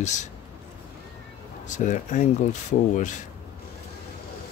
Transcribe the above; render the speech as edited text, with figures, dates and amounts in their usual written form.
So they're angled forward.